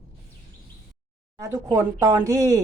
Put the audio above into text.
ทุกคนตอนที่